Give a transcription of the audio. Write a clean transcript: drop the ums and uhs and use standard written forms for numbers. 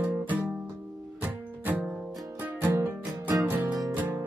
(no speech)